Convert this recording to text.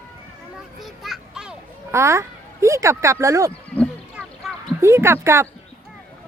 อ๋อฮี่กลับกลับแล้วลูก ฮี่กลับกลับ。